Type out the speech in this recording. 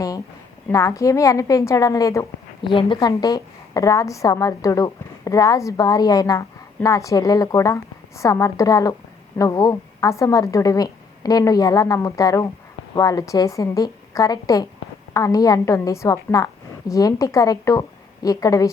నాకేమీ అనిపించడం లేదు. ఎందుకంటే రాజు సమర్థుడు, రాజు భార్య అయిన నా చెల్లెలు కూడా సమర్థురాలు. నువ్వు అసమర్థుడివి, నిన్ను ఎలా నమ్ముతారు? వాళ్ళు చేసింది కరెక్టే అని అంటుంది స్వప్న. ఏంటి కరెక్టు? ఇక్కడ?